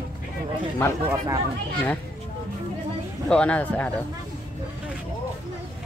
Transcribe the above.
ម៉ាត់អត់ស្អាត ណាក៏ណាស្អាត។